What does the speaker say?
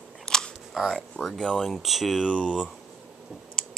Alright, we're going to